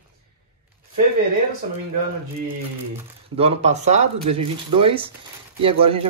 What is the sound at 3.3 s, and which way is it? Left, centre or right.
A man's voice, centre.